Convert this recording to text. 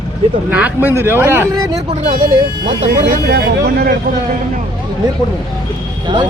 ನಾಲ್ಕು ಮಂದಿ ರೀ ಅವ್ರ. ಇಲ್ರಿ, ನೀರ್ ಕೊಡ್ರಿ ಅದೇ ಮತ್ತೆ ನೀರ್ ಕೊಡ್ರಿ.